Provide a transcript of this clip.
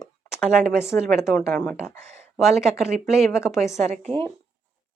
అలాంటి మెసేజ్లు పెడుతూ ఉంటారనమాట. వాళ్ళకి అక్కడ రిప్లై ఇవ్వకపోయేసరికి.